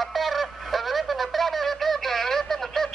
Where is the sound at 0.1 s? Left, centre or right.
Centre.